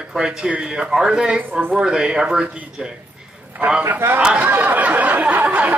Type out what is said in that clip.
Criteria, are they or were they ever a DJ?